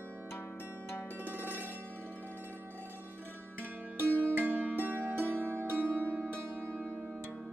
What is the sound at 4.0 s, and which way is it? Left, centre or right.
Music, right.